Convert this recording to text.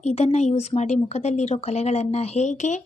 ಇದನ್ನು ಯೂಸ್ ಮಾಡಿ ಮುಖದಲ್ಲಿರೋ ಕಲೆಗಳನ್ನು ಹೇಗೆ.